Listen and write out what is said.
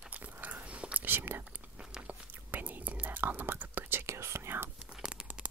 Şimdi beni iyi dinle. Anlama kıtlığı çekiyorsun ya.